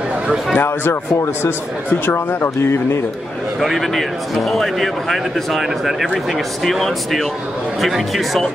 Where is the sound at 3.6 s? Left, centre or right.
Centre.